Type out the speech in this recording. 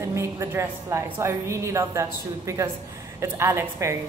And make the dress fly. So I really love that shoot because it's Alex Perry.